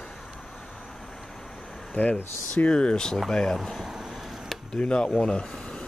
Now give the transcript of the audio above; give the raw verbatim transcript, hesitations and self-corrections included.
That is seriously bad. Do not want to.